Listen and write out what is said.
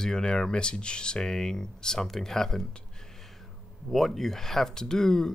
You an error message saying something happened. What you have to do